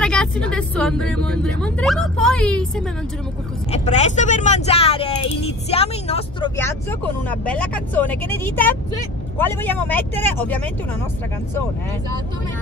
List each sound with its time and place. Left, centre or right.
0.0 s speech: centre
3.7 s speech: left; by 10.7 s centre